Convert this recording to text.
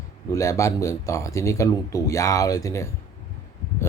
ดูแลบ้านเมืองต่อทีนี้ก็ลุงตู่ยาวเลยทีเนี้ย